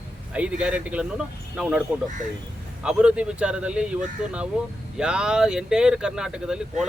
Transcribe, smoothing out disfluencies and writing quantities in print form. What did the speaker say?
5 ಗ್ಯಾರಂಟಿಗಳನ್ನು ನಾವು ನಡ್ಕೊಂಡು ಹೋಗ್ತಾ ಇದ್ದೀವಿ. ಅಭಿವೃದ್ಧಿ ವಿಚಾರದಲ್ಲಿ ಇವತ್ತು ನಾವು ಎಂಟೈರ್ ಕರ್ನಾಟಕದಲ್ಲಿ ಕೋಲಾರ.